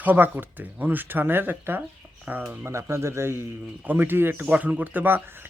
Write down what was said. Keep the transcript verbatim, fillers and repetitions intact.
সভা করতে, অনুষ্ঠানের একটা মানে আপনাদের এই কমিটি একটা গঠন করতে বা।